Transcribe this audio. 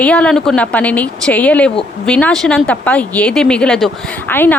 చేయాలనుకున్న పనిని చేయలేవు, వినాశనం తప్ప ఏది మిగలదు. అయినా.